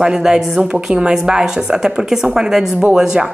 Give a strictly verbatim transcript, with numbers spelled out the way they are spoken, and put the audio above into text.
Qualidades um pouquinho mais baixas, até porque são qualidades boas já.